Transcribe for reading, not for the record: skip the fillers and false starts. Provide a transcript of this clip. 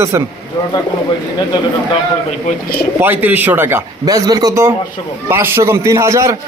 জোড়াটা কোনো ভাই নেই, তাহলে এটার দাম পড়বে ভাই 3500। 3500 টাকা। বেচবেন কত? 500 কম। 500 কম, 3000।